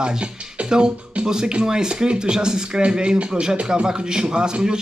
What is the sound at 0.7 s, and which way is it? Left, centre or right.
Speech, centre.